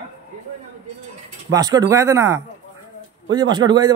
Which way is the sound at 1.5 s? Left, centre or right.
Centre.